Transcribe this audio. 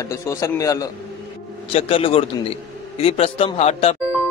Social మీడియాలో చక్కర్లు కొడుతుంది. ఇది ప్రస్తుతం హాట్ టాపిక్.